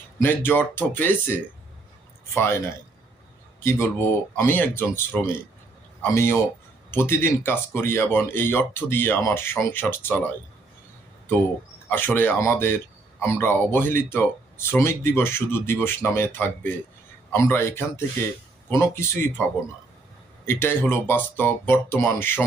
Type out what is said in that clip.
ন্যায্য অর্থ পেয়েছে? পায় নাই। কি বলবো, আমি একজন শ্রমিক, আমিও প্রতিদিন কাজ করি এবং এই অর্থ দিয়ে আমার সংসার চালাই। তো আসলে আমরা অবহেলিত। শ্রমিক দিবস শুধু দিবস নামে থাকবে, আমরা এখান থেকে কোনো কিছুই পাবো না। এটাই হলো বাস্তব বর্তমান।